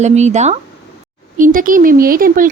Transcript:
మీద. ఇంతకీ మేము ఏ టెంపుల్?